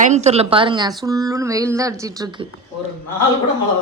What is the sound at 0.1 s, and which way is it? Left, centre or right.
A woman's voice, right.